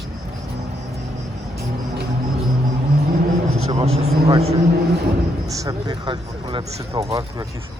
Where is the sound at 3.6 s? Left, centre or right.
Right.